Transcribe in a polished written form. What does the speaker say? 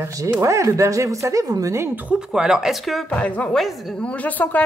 Berger, ouais, le berger, vous savez, vous menez une troupe, quoi. Alors, est-ce que, par exemple, ouais, je sens quand même.